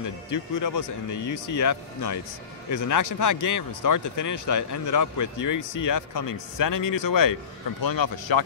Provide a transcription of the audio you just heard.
The Duke Blue Devils and the UCF Knights. It was an action-packed game from start to finish that ended up with UCF coming centimeters away from pulling off a shocking